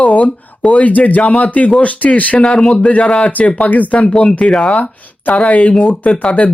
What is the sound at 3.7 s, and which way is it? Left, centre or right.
Speech, left.